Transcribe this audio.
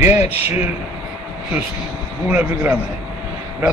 Dwie, trzy, szóstki. Główne wygrane.